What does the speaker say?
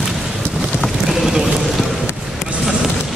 日本武道のますます。